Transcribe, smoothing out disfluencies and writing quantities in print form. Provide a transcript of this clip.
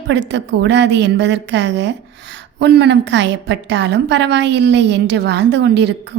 படுத்தக்கூடாது என்பதற்காக உன் மனம் காயப்பட்டாலும் பரவாயில்லை என்று வாழ்ந்து கொண்டிருக்கும்.